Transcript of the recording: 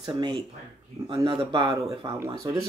to make another bottle if I want. So this